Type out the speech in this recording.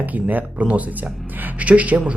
Не проноситься. Що ще можу